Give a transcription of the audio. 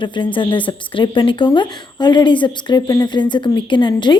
Friends அந்த subscribe பண்ணிக்கோங்க. Already subscribe பண்ண ஃப்ரெண்ட்ஸுக்கு மிக்க நன்றி.